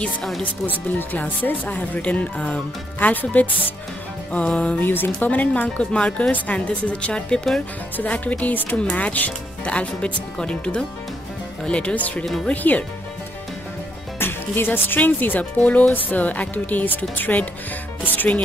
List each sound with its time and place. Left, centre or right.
0.0 s speech: centre
0.4 s speech: left
4.8 s speech: left
14.2 s speech: left